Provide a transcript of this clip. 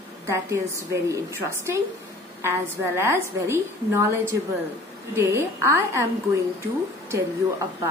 That is very interesting as well as very knowledgeable. Today I am going to tell you about